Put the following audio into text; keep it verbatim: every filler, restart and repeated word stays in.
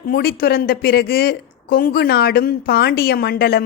முடி துறந்த பிறகு கொங்கு நாடும் பாண்டிய மண்டலமும்.